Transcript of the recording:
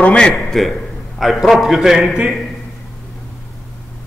Promette ai propri utenti.